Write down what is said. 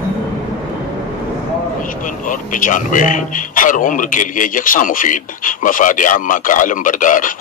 55 और 95 हर उम्र के लिए यकसा मुफीद, मफाद आम्मा का आलम बरदार।